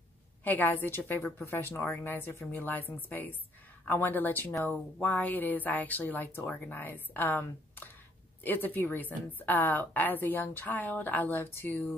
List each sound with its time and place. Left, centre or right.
0.4 s speech: left